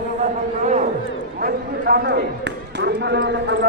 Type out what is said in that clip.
મંચની સામે ખુરશીઓ લઈને.